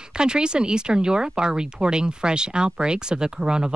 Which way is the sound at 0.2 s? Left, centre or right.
Right.